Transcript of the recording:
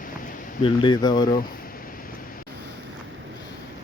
Build ചെയ്ത ഓരോ.